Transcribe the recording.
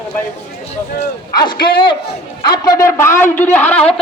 আজকে আপনাদের ভাই যদি হারা হতো।